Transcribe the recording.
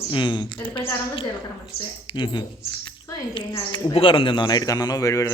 ఎల్లిపాయ కారంలో జీలకర్ర మర్చిపోయా. సో ఇంకేం కాదు. ఉప్పు కారం తిందాం నైట్ కన్నాను వేడి వేడి.